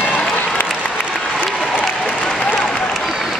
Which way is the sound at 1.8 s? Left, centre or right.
Centre.